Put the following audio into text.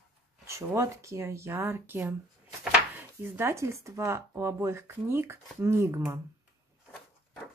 Четкие, яркие. Издательство у обоих книг «Нигма».